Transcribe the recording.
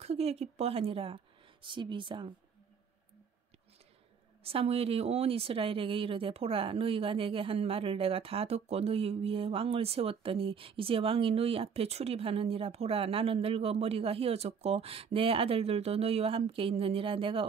크게 기뻐하니라. 12장. 사무엘이 온 이스라엘에게 이르되 보라, 너희가 내게 한 말을 내가 다 듣고 너희 위에 왕을 세웠더니 이제 왕이 너희 앞에 출입하느니라. 보라, 나는 늙어 머리가 휘어졌고 내 아들들도 너희와 함께 있느니라. 내가